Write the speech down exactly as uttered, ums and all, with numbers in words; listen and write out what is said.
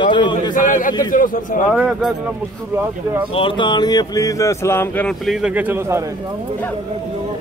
سارے اگے چلو مستورات۔ عورتاں آن گیاں، پلیز سلام کرن، پلیز اگے چلو سارے۔